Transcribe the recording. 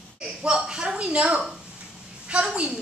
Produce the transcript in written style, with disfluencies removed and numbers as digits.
Well, how do we know? How do we